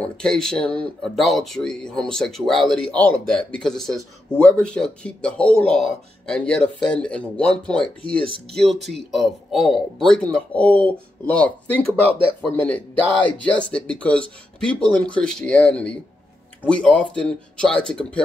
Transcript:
Fornication, adultery, homosexuality, all of that, because it says, whoever shall keep the whole law and yet offend in one point, he is guilty of all. Breaking the whole law. Think about that for a minute. Digest it, because people in Christianity, we often try to compare